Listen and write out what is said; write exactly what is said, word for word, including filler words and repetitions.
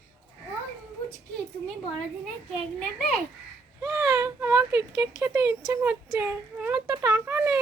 ও পুচকি, তুমি বড়দিনে কেক নেবে? হ্যাঁ, আমার কেক খেতে ইচ্ছে করছে, আমার তো টাকা নেই।